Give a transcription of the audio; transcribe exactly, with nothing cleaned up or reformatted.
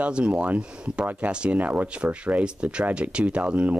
thousand one, broadcasting the network's first race, the tragic two thousand one.